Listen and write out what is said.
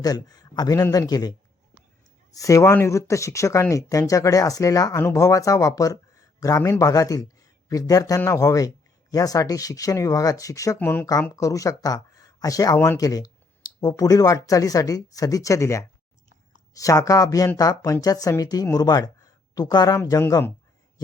अभिनंदन केले. सेवानिवृत्त शिक्षकांनी त्यांच्याकडे असलेल्या अनुभवाचा वापर ग्रामीण भागातील विद्यार्थ्यांना व्हावे यासाठी शिक्षण विभागात शिक्षक म्हणून काम करू शकता, असे आवाहन केले व पुढील वाटचालीसाठी सदिच्छा दिल्या. शाखा अभियंता, पंचायत समिती मुरबाड, तुकाराम जंगम.